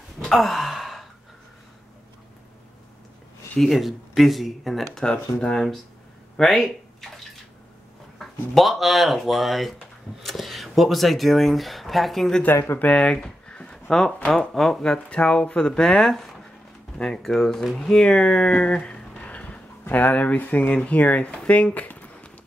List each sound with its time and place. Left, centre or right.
0.4 s sigh: centre
3.5 s speech: centre
5.5 s speech: centre
8.2 s speech: centre
12.7 s speech: left; by 15.0 s centre
15.0 s speech: left